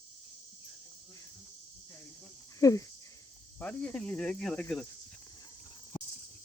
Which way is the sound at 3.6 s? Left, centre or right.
Centre.